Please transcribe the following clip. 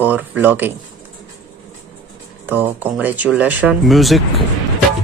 Vlogging. તો congratulation. Music.